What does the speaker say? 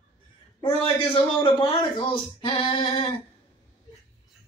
More like it's a load of barnacles.